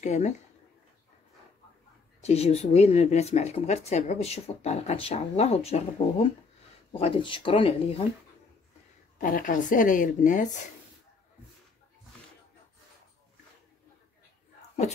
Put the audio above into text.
كامل. تيجيو زوين البنات، ما عليكم غير تتابعوا باش تشوفوا الطريقة ان شاء الله وتجربوهم وغادي تشكروني عليهم. طريقه غزاله يا البنات.